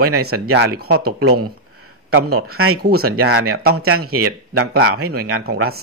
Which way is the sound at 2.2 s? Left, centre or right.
Right.